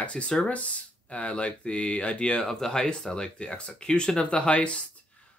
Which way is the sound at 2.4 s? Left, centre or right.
Centre.